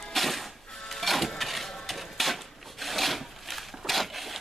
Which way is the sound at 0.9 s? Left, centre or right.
Centre.